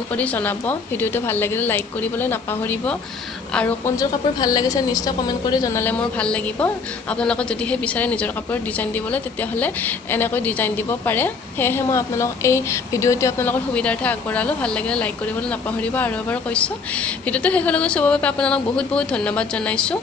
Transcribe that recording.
কৰি জনাব। ভিডিঅ'টো ভাল লাগিলে লাইক কৰিবলৈ নাপাহৰিব আৰু কোনযোৰ কাপোৰ ভাল লাগিছে নিশ্চয় কমেণ্ট কৰি জনালে মোৰ ভাল লাগিব। আপোনালোকে যদিহে বিচাৰে নিজৰ কাপোৰৰ ডিজাইন দিবলৈ, তেতিয়াহ'লে এনেকৈ ডিজাইন দিব পাৰে। সেয়েহে মই আপোনালোক এই ভিডিঅ'টো আপোনালোকৰ সুবিধাৰ্থে আগবঢ়ালোঁ। ভাল লাগিলে লাইক কৰিবলৈ নাপাহৰিব। আৰু এবাৰ কৈছোঁ, ভিডিঅ'টো শেষলৈকে চাবৰ বাবে আপোনালোক বহুত বহুত ধন্যবাদ জনাইছোঁ।